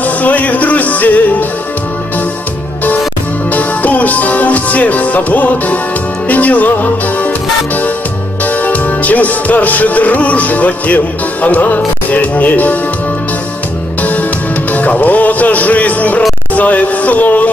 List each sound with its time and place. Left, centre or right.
0.0 s music: left
3.5 s music: left
11.4 s speech: left
14.7 s speech: left